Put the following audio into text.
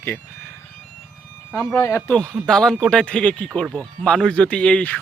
আমরা এত দালান কোঠায় থেকে কি করব? মানুষ যদি এই